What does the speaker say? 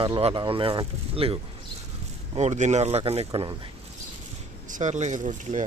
అలా ఉన్నాయంటే లేవు, 3 దినార్ల కన్నా ఎక్కువనే ఉన్నాయి. సర్లే ఏదో ఒకటిలే.